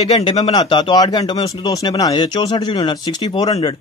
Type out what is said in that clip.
1 घंटे में बनाता तो 8 घंटों में उसने बनाने थे 64 यूनिट, 6400।